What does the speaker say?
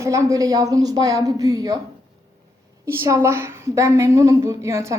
Falan böyle yavrunuz bayağı bir büyüyor. İnşallah ben memnunum bu yöntem.